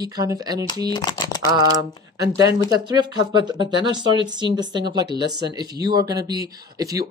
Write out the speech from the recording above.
Kind of energy. And then with that Three of Cups, but then I started seeing this thing of like, listen, if you